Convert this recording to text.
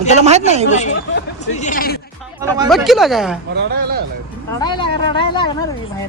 त्याला माहित नाही ही गोष्ट. बघ की लागा. रडायला रडायला लागणार रे बाहेर.